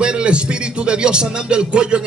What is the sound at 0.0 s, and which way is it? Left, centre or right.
A man's voice, right.